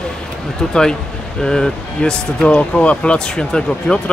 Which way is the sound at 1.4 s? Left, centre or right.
Centre.